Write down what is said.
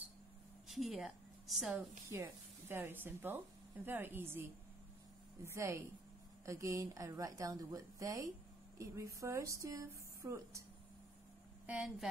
Here, so here, very simple and very easy. They. Again, I write down the word they. It refers to fruit and